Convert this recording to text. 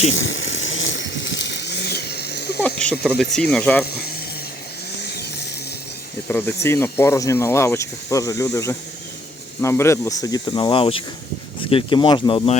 Поки що традиційно жарко. І традиційно порожньо на лавочках. Теж люди вже набридло сидіти на лавочках. Скільки можна одної.